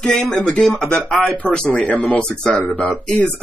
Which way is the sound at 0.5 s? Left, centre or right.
Left.